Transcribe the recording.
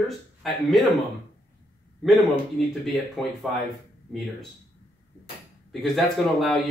At minimum, you need to be at 0.5 meters, because that's going to allow